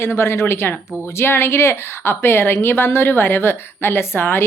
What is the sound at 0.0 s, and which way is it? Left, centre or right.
A woman's voice, left.